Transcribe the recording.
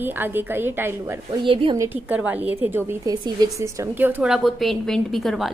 आगे का ये टाइल वर्क, और ये भी हमने ठीक करवा लिए थे जो भी थे सीवेज सिस्टम के, और थोड़ा बहुत पेंट वेंट भी करवा।